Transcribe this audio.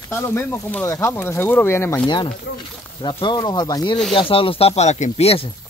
Está lo mismo como lo dejamos, de seguro viene mañana. Rapeo los albañiles ya solo está para que empiecen.